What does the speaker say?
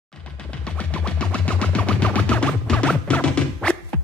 (no speech)